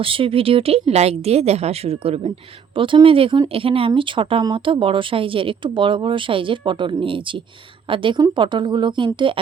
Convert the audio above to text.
অবশ্যই ভিডিওটি লাইক দিয়ে দেখা শুরু করবেন। প্রথমে দেখুন, এখানে আমি 6টা মতো বড় সাইজের, একটু বড় বড় সাইজের পটল নিয়েছি। আর দেখুন, পটলগুলো কিন্তু